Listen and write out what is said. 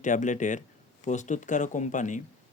ট্যাবলেটের প্রস্তুতকারক কোম্পানি।